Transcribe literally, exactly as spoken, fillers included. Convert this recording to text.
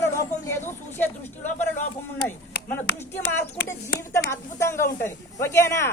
లోపం లేదు, చూసే దృష్టి లోపల లోపం ఉన్నది. మన దృష్టి మార్చుకుంటే జీవితం అద్భుతంగా ఉంటది. ఓకేనా?